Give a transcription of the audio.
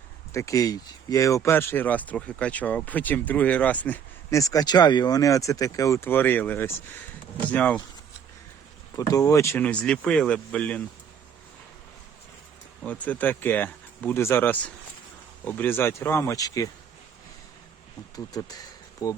Такий, я його перший раз трохи качав, а потім другий раз не скачав, і вони оце таке утворили. Ось зняв потолочину, зліпили, блін. Оце таке. Буду зараз обрізати рамочки. Тут от.